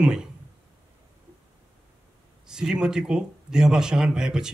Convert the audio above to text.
श्रीमतीको देहावसान भएपछि।